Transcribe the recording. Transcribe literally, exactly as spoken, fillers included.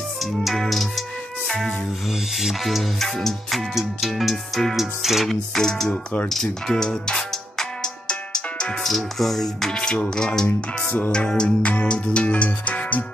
In love, save your heart to God, until your journey, save your soul and save your heart to God. It's so hard, it's so hard, it's so hard in order love. You